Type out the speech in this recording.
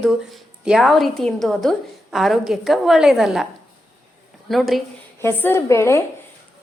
ಯಾವ ರೀತಿಯಿಂದ ಅದು ಆರೋಗ್ಯಕ್ಕೆ ಒಳ್ಳೆಯದಲ್ಲ. ನೋಡ್ರಿ, ಹೆಸರು ಬೇಳೆ.